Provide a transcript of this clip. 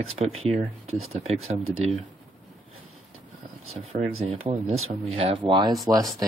Textbook here just to pick some to do. So for example, in this one we have y is less